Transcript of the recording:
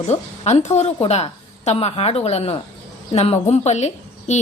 ಅಂಥವರು ಕೂಡ ತಮ್ಮ ಹಾಡುಗಳನ್ನು ನಮ್ಮ ಗುಂಪಲ್ಲಿ ಈ.